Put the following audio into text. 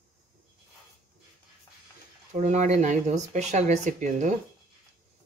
ತುಳುನಾಡಿನ ಇದು special recipe ಒಂದು.